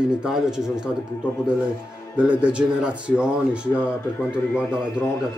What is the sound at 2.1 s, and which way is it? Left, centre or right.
Speech, centre.